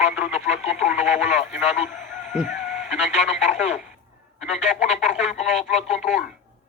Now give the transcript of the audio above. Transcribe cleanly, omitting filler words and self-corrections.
400 na flood control nawawala, inanod. Binangga ng barko. Binangga po ng barko yung mga flood control.